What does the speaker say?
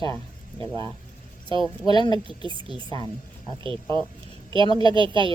Siya, 'di ba? So, walang nagkikiskisan. Okay po. Kaya maglagay kayo.